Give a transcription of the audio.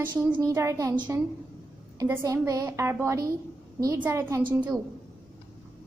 Machines need our attention. In the same way, our body needs our attention too.